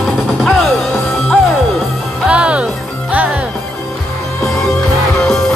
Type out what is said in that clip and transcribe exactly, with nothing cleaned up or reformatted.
เออเออ เออเออ